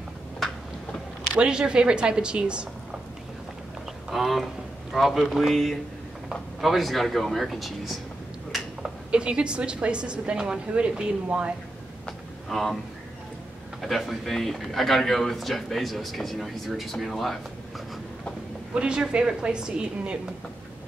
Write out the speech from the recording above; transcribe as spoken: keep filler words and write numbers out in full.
What is your favorite type of cheese? Um, probably, probably just gotta go American cheese. If you could switch places with anyone, who would it be and why? Um, I definitely think I gotta go with Jeff Bezos because, you know, he's the richest man alive. What is your favorite place to eat in Newton?